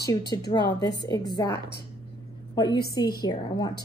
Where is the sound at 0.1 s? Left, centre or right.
Centre.